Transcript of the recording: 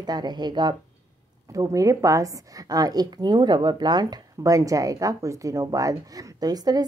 रहेगा। तो मेरे पास एक new rubber plant बन जाएगा कुछ दिनों बाद। तो इस तरह।